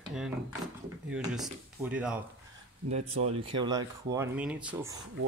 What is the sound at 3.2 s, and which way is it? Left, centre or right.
Speech, centre.